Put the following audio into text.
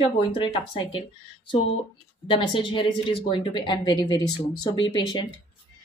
You are going through a tough cycle, so the message here is it is going to be end very, very soon. So be patient.